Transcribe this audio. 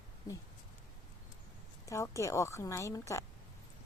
นี่ ถ้าเฮาแกะออกข้างในมันก็